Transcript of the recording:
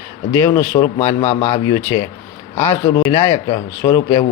દેવનું સ્વરૂપ માનવામાં આવ્યું છે. આ સ્વરૂપ વિનાયક સ્વરૂપ એવું.